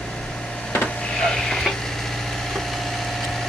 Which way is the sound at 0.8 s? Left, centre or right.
Centre.